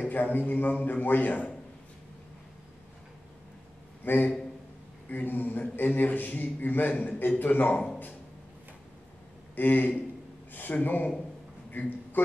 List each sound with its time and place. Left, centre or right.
0.1 s a man's voice: left
4.0 s a man's voice: left
9.6 s a man's voice: left